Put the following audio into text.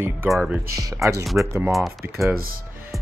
Garbage. I just ripped them off because